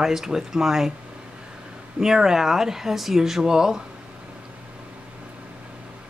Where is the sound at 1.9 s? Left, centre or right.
Centre.